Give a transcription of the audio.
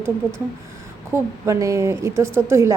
প্রথম প্রথম খুব মানে ইতস্ততই।